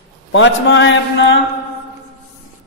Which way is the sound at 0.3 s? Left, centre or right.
Left.